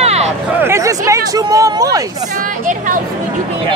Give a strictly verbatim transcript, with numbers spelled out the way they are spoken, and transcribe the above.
It just makes you more moist. It helps when you being.